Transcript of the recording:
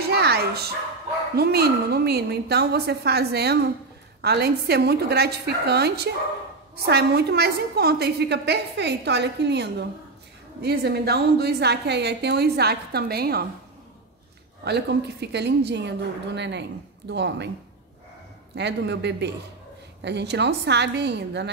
Reais. No mínimo, no mínimo. Então, você fazendo, além de ser muito gratificante, sai muito mais em conta e fica perfeito. Olha que lindo. Isa, me dá um do Isaac aí. Aí tem o Isaac também, ó. Olha como que fica lindinho do neném, do homem, né? Do meu bebê. A gente não sabe ainda, né?